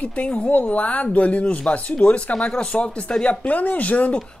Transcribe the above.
Que tem rolado ali nos bastidores que a Microsoft estaria planejando